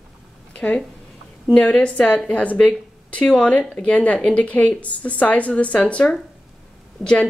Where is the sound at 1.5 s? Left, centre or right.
Centre.